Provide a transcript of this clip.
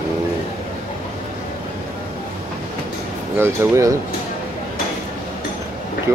قاعد يسوي هذا.